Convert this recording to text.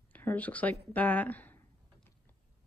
Hers looks like that.